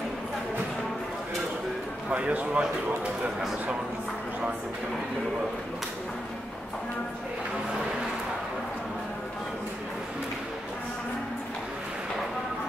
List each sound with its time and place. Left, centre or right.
2.0 s a man's voice: right